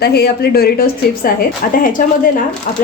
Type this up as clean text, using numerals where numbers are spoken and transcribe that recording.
तर हे आपले डोरिटोस चिप्स आहेत. आता ह्याच्यामध्ये ना आपल्याला